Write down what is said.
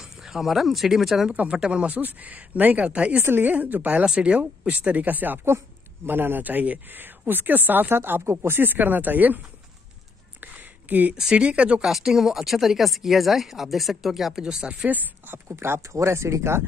हमारा सीढ़ी में चढ़ने में कंफर्टेबल महसूस नहीं करता है। इसलिए जो पहला सीढ़ी है वो उस तरीका से आपको बनाना चाहिए। उसके साथ साथ आपको कोशिश करना चाहिए कि सीढ़ी का जो कास्टिंग है वो अच्छे तरीके से किया जाए। आप देख सकते हो कि यहाँ पे जो सरफेस आपको प्राप्त हो रहा है सीढ़ी का।